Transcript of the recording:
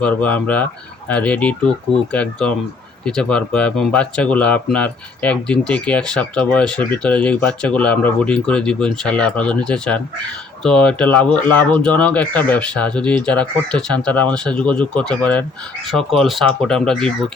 পারবো আমরা, ready to cook একদম দিতে পারবো। এবং বাচ্চাগুলো আপনার একদিন থেকে এক সপ্তাহ বয়সের ভিতরে যে বাচ্চাগুলো আমরা বোর্ডিং করে দিব ইনশাল্লাহ, আপনারা নিতে চান তো একটা লাভজনক একটা ব্যবসা। যদি যারা করতে চান তারা আমাদের সাথে যোগাযোগ করতে পারেন, সকল সাপোর্ট আমরা দিব।